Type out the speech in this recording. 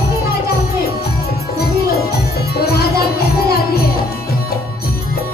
राजा में सभी लोग तो राजा कैसे जाती है?